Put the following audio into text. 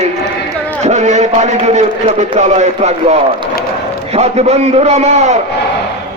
এই বালিজুড়ি উচ্চ বিদ্যালয়ের প্রাঙ্গণ। সাথী বন্ধুরা আমার।